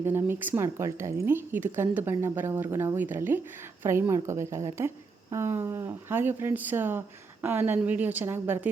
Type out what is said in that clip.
ಇದನ್ನು ಮಿಕ್ಸ್ ಮಾಡ್ಕೊಳ್ತಾ ಇದ್ದೀನಿ. ಇದು ಕಂದು ಬಣ್ಣ ಬರೋವರೆಗೂ ನಾವು ಇದರಲ್ಲಿ ಫ್ರೈ ಮಾಡ್ಕೋಬೇಕಾಗತ್ತೆ. ಹಾಗೆ ಫ್ರೆಂಡ್ಸ್, ನನ್ನ ವಿಡಿಯೋ ಚೆನ್ನಾಗಿ ಬರ್ತಿದೆ.